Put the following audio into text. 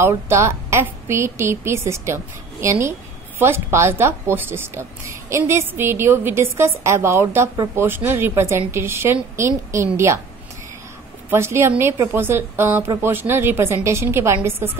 The FPTP system, यानी first past the post system. In this video we discuss about the proportional representation in India. Firstly हमने proportional representation के बारे में discuss.